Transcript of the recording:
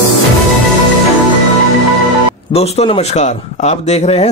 दोस्तों नमस्कार, आप देख रहे हैं।